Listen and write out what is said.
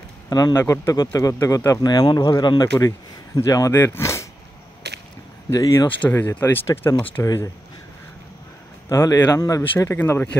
রান্না করতে করতে করতে করতে আপনার এমনভাবে রান্না করি যে আমাদের যে নষ্ট হয়ে যায়, তার স্ট্রাকচার নষ্ট হয়ে যায়। তাহলে এই রান্নার বিষয়টা কিন্তু আমরা খেয়াল।